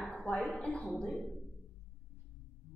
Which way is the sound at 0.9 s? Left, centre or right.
Centre.